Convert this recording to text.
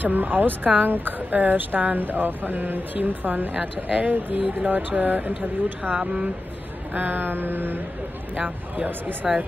Am Ausgang stand auch ein Team von RTL, die die Leute interviewt haben, ja, die aus Israel.